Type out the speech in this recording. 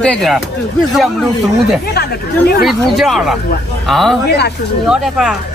这点见不着猪的，没猪价了啊！你要这份？